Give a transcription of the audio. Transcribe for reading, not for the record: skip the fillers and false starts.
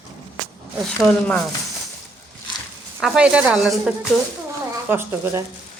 শোল মাছ। আপা, এটা ঢালেন তো একটু কষ্ট করে।